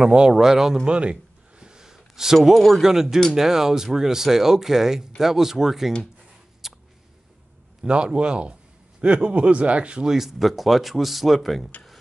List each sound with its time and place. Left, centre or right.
0.0 s speech: centre
0.8 s speech: right
1.6 s gasp: centre
2.3 s speech: centre
6.6 s a sound: centre
7.8 s speech: centre
10.0 s speech: centre